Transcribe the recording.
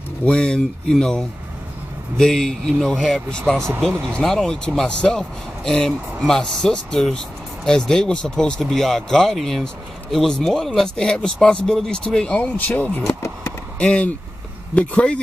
When, you know, they, you know, had responsibilities, not only to myself and my sisters, as they were supposed to be our guardians, it was more or less they had responsibilities to their own children. And the crazy